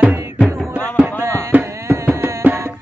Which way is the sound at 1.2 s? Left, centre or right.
Right.